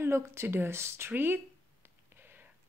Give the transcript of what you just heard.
Look to the street.